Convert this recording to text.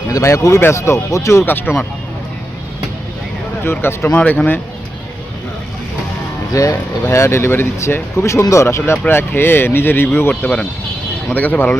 কিন্তু ভাইয়া খুবই ব্যস্ত, প্রচুর কাস্টমার, প্রচুর কাস্টমার এখানে। যে এই ভাইয়া ডেলিভারি দিচ্ছে, খুবই সুন্দর। আসলে আপনারা খেয়ে নিজে রিভিউ করতে পারেন, আমাদের কাছে ভালো।